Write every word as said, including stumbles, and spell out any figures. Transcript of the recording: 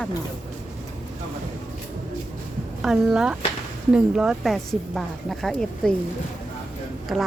เนาะ อันละ หนึ่งร้อยแปดสิบ บาทนะคะ FC.